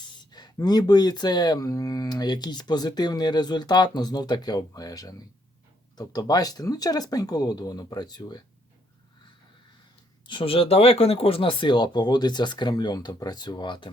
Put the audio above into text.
Ніби це якийсь позитивний результат, але знов таки обмежений. Тобто, бачите, ну, через пень-колоду воно працює. Що вже далеко не кожна сила погодиться з Кремлем то працювати.